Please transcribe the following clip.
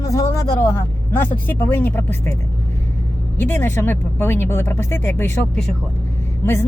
У нас головна дорога, нас тут всі повинні пропустити. Єдине, що ми повинні були пропустити, якби йшов пішохід. Ми